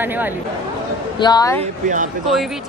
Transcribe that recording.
आने वाली यार कोई भी।